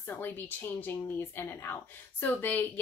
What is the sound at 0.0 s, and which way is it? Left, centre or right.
Speech, left.